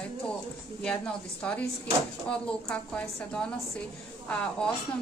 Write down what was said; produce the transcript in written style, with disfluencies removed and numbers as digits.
Je to jedna od istorijskih odluka koje se donosi, a osnovni